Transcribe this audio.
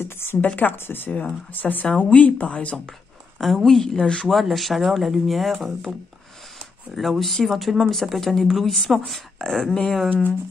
C'est une belle carte. Ça, c'est un oui, par exemple. Un oui, la joie, la chaleur, la lumière. Bon, là aussi, éventuellement, mais ça peut être un éblouissement. Mais